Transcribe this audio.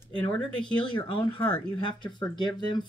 In order to heal your own heart, you have to forgive them.